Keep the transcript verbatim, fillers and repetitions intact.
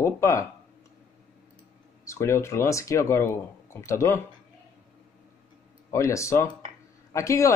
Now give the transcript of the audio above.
Opa! Escolher outro lance aqui agora o computador. Olha só. Aqui, galera.